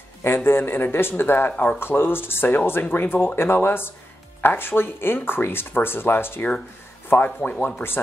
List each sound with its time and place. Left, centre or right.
0.2 s speech: left
7.4 s speech: left